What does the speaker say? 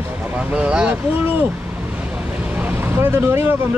18. 20. Kalau itu 2018.